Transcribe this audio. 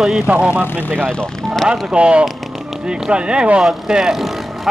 いいパフォーマンス見せていかないと。まずこうしっかりね、こう手。